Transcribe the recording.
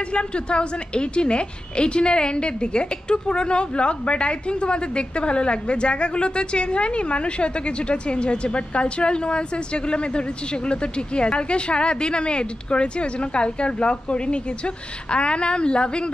গেছিলাম 2018-এ, 18-এর এন্ডের দিকে। একটু পুরোনো blog, but I think তোমাদের দেখতে ভালো লাগবে। জায়গাগুলো তো চেঞ্জ হয়নি, মানুষ হয়তো কিছুটা চেঞ্জ হয়েছে, but cultural nuances যেগুলো আমি ধরেছি সেগুলো তো ঠিকই আছে। কালকে সারাদিন আমি এডিট করেছি, ওই জন্য কালকে আর ব্লগ করিনি কিছু। And I am loving.